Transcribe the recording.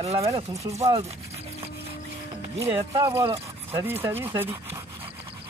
எல்லா வேலையும் சுறுசுறுப்பாகுது. மீனை எத்தா போதும். சதி சதி சதி.